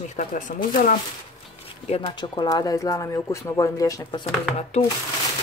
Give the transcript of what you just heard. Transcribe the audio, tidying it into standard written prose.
Tako da sam uzela. Jedna čokolada, izgledala mi je ukusno, volim lješnjak pa sam uzela tu.